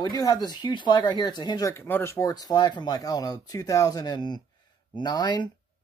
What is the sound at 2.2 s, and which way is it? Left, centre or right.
Speech, left.